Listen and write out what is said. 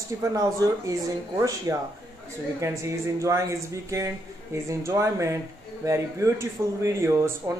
Stjepan Hauser is in Croatia. So you can see he's enjoying his weekend, his enjoyment, very beautiful videos on.